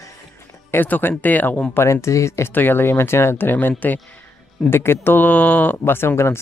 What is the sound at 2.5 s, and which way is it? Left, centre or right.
Speech, left.